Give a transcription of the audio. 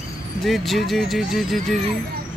जी जी जी जी जी जी जी जी।